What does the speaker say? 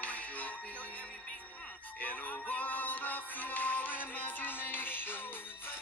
You'll be in a world of pure imagination.